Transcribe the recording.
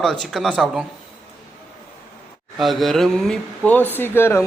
Chicken தான் சாப்பிடும். அகரம் இப்போ சிகரம்.